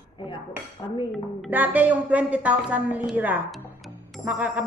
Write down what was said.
Eh ako, kami. Dati yung 20,000 lira, makakabili.